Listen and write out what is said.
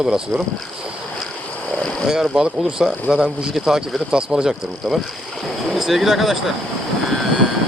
Doğru asıyorum. Eğer balık olursa zaten bu jigi takip edip tasmalayacaktır muhtemelen. Şimdi sevgili arkadaşlar,